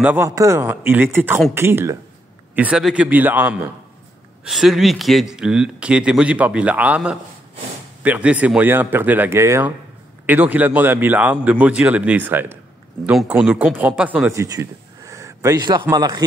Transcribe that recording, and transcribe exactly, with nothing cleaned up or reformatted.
Avoir peur, il était tranquille. Il savait que Bil'am, celui qui, est, qui a été maudit par Bil'am, perdait ses moyens, perdait la guerre. Et donc il a demandé à Bil'am de maudire les Bnei Israël. Donc on ne comprend pas son attitude. Vaishlach Malachim.